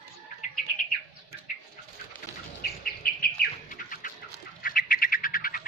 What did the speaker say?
(no speech)